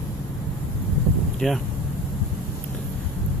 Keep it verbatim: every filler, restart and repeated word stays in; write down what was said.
Yeah.